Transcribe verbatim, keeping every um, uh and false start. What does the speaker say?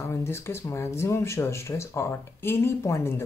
Now in this case, maximum shear stress at any point in the